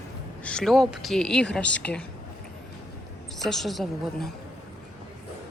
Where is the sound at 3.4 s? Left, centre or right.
Centre.